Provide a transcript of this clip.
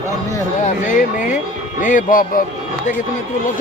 হ্যাঁ, মেয়ে মেয়ে মেয়ে দেখে তুমি একটু লজ্জা।